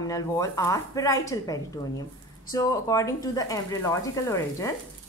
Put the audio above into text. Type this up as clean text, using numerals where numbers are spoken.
Wall are parietal peritoneum. So according to the embryological origin,